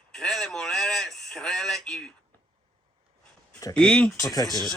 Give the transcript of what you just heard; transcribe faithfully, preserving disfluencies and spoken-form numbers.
Trele molele, srele i... I? Poczekaj.